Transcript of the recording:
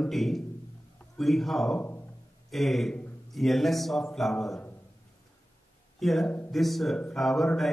We have a LS of flower. Here this flower.